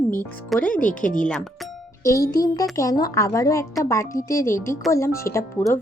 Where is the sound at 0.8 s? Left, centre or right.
Left.